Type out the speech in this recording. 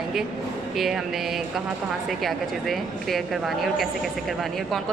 कि हमने कहाँ कहाँ से क्या क्या चीज़ें क्लियर करवानी है और कैसे कैसे करवानी है और कौन कौन।